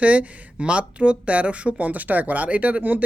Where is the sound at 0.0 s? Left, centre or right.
Right.